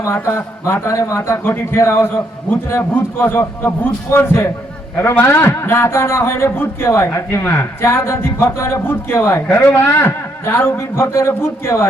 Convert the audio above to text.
માતાને માતા ખોટી ઠેરાવો છો, ભૂતને ભૂત કહો છો, તો ભૂત કોણ છે? ખરું માં. નાતા ના હોય એને ભૂત કહેવાય. સાચી માં. ચાર દનથી ફરતો એને ભૂત કહેવાય. ખરું માં. દારૂ પીને ફરતો એને ભૂત કહેવાય.